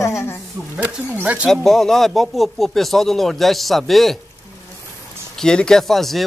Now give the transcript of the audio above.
Isso, mete no, mete. É bom, não, é bom pro pessoal do Nordeste saber que ele quer fazer.